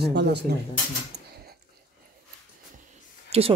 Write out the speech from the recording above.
Palace now. This one.